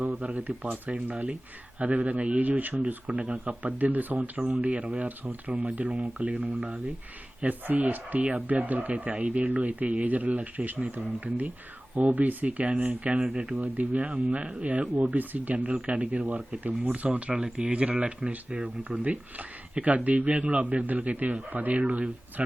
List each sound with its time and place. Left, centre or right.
0.0 s speech: right
4.4 s speech: centre
4.6 s speech: right
6.5 s speech: centre
7.4 s speech: right
8.2 s speech: right
13.6 s speech: right